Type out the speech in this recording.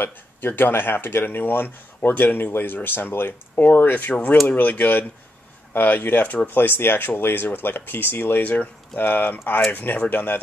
You're gonna have to get a new one or get a new laser assembly. Or if you're really, really good, you'd have to replace the actual laser with like a PC laser. I've never done that.